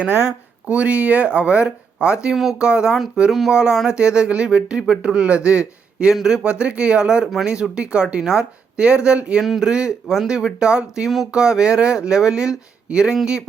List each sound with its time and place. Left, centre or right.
0.7 s speech: right
2.3 s speech: centre
2.6 s speech: centre
9.4 s speech: centre
9.6 s speech: centre